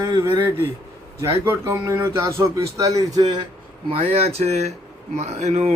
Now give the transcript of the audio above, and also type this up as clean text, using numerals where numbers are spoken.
Variety zygote કંપનીનું 445 છે, માયા છે, એનું.